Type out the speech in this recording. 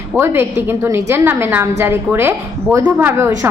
ওই ব্যক্তি কিন্তু নিজের নামে নামজারি করে বৈধভাবে ওই